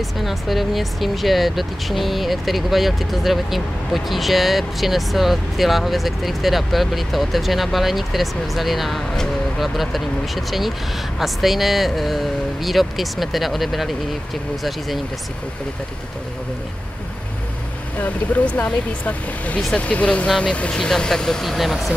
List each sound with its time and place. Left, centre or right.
0.2 s speech: centre
17.9 s speech: centre